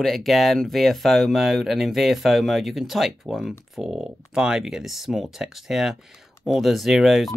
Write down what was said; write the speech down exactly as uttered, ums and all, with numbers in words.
It again, V F O mode, and in V F O mode you can type one, four, five. You get this small text here, all the zeros.